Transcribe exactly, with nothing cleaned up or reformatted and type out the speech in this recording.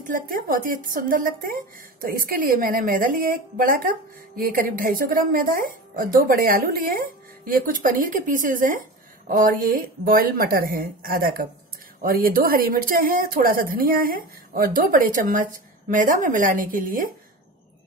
लगते हैं, बहुत ही सुंदर लगते हैं। तो इसके लिए मैंने मैदा लिया एक बड़ा कप, ये करीब ढाई सौ ग्राम मैदा है, और दो बड़े आलू लिए हैं, ये कुछ पनीर के पीसेज हैं, और ये बॉयल मटर है आधा कप, और ये दो हरी मिर्चें हैं, थोड़ा सा धनिया है, और दो बड़े चम्मच मैदा में मिलाने के लिए।